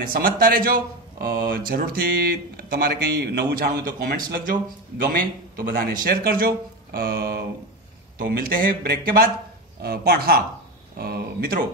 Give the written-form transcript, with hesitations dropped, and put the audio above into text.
સમજતા રહેજો. જરૂરથી તમારે કંઈ નવું જાણવું હોય તો કોમેન્ટ્સ લખજો, ગમે તો બધાને શેર કરજો. તો મિલતે હૈ બ્રેક કે બાદ. પણ હા મિત્રો.